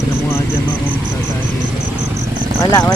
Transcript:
Wala.